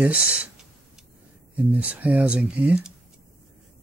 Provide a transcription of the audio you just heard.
S in this housing here.